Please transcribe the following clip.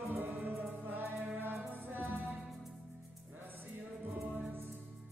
Fire outside, and I see your voice.